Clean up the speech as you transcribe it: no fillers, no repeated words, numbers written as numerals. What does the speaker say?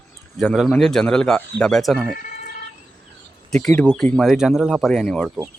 General म्हणजे general डब्याचा नव्हे, ticket बुकिंगमध्ये जनरल हा पर्याय निवडतो.